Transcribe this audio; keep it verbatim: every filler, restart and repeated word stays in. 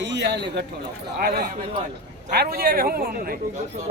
ઈ હાલે ગઠોડો, આ વસ્તુ નો હાલે. સારું છે હવે, હું નહીં.